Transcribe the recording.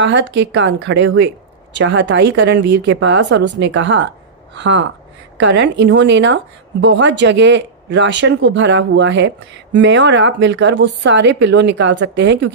चाहत के कान खड़े हुए। चाहत आई करणवीर के पास और उसने कहा, हाँ करण, इन्होंने ना बहुत जगह राशन को भरा हुआ है, मैं और आप मिलकर वो सारे पिलो निकाल सकते हैं, क्योंकि।